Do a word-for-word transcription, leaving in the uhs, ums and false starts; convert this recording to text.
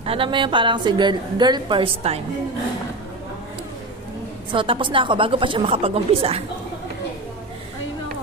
Alam mo yung parang si girl, girl first time. So, tapos na ako bago pa siya makapag-umpisa. Ay, nako.